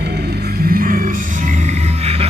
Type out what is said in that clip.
Mercy.